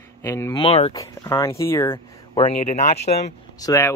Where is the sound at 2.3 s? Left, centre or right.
Left.